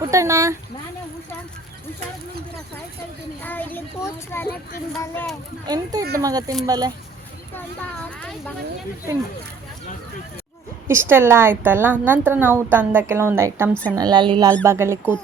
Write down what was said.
ಪುಟ್ಟಣ್ಣ. ಇಲ್ಲಿ ಕೂತ್ಕೊಳ್ಳ ತಿಂಬಲೆ. ಎಂತ ಇದ್ದು ಮಗ ತಿಂಬಲೆ? ತಿನ್. ಇಷ್ಟೆಲ್ಲ ಆಯ್ತಲ್ಲ, ನಂತರ ನಾವು ತಂದ ಕೆಲವೊಂದು ಐಟಮ್ಸನ್ನೆಲ್ಲ ಅಲ್ಲಿ ಲಾಲ್ಬಾಗಲ್ಲಿ.